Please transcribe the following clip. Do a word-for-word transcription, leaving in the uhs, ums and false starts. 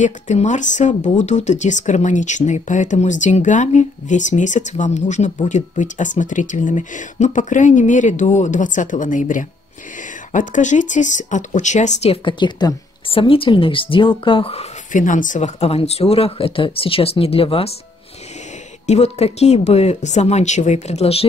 Аспекты Марса будут дисгармоничные, поэтому с деньгами весь месяц вам нужно будет быть осмотрительными, ну, по крайней мере, до двадцатого ноября. Откажитесь от участия в каких-то сомнительных сделках, финансовых авантюрах, это сейчас не для вас. И вот какие бы заманчивые предложения